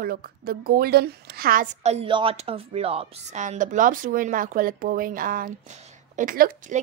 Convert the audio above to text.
Look, the golden has a lot of blobs, and the blobs ruined my acrylic pouring, and it looked